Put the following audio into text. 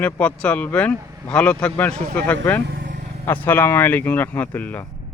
পথ চলবেন। ভালো থাকবেন, সুস্থ থাকবেন। আসসালামু আলাইকুম রহমতুল্লাহ।